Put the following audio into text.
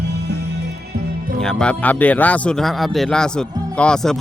เนี่ยมาอัปเดตล่าสุดนะครับ อัปเดตล่าสุดก็เซอร์